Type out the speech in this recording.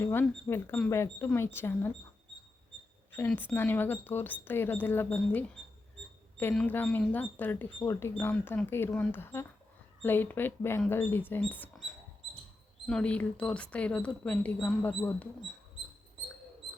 Everyone, welcome back to my channel. Friends, ನಾನಿವಾಗ ತೋರಿಸ್ತಾ ಇರೋದೆಲ್ಲ ಬಂದು 10 ಗ್ರಾಮಿಂದ 30-40 ಗ್ರಾಮ್ ತನಕ ಇರುವಂತಹ light weight bangle designs. ನೋಡಿ, ಇಲ್ಲಿ ತೋರಿಸ್ತಾ ಇರೋದು 20 ಗ್ರಾಮ್ ಬರ್ಬೋದು.